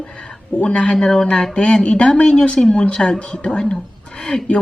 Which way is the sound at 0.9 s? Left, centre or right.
Centre.